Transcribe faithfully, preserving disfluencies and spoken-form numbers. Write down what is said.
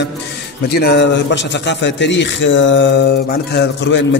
مدينة برشا ثقافة، تاريخ، معناتها القروان.